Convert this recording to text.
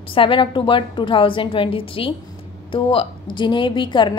7 अक्टूबर 2023। तो जिन्हें भी करना।